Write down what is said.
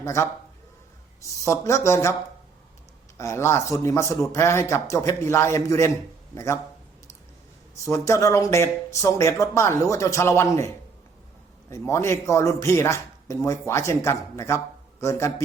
นะครับ สดเหลือเกินครับ ล่าสุดนี่มาสะดุดแพ้ให้กับเจ้าเพชรลีลาเอ็มยูเดนนะครับ ส่วนเจ้านรงเดชทรงเดชรถบ้านหรือว่าเจ้าชาละวันเนี่ย ไอ้หมอนี่ก็รุ่นพี่นะเป็นมวยขวาเช่นกันนะครับ เกินกันปี